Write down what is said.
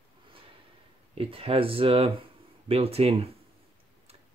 It has a built-in